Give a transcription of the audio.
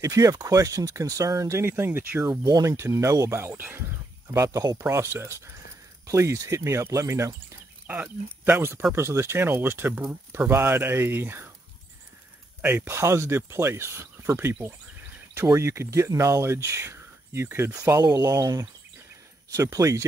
If you have questions, concerns, anything that you're wanting to know about the whole process, please hit me up. Let me know. That was the purpose of this channel, was to provide a positive place for people to where you could get knowledge, you could follow along. So please,